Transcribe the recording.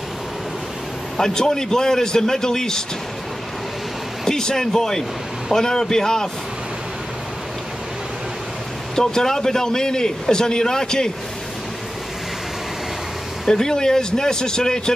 And Tony Blair is the Middle East peace envoy on our behalf. Dr. Abid Almani is an Iraqi. It really is necessary to